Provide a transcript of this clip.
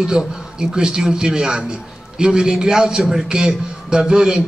In questi ultimi anni. Io vi ringrazio perché davvero in